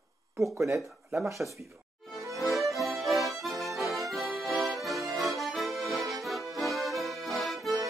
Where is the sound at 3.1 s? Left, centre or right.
Right.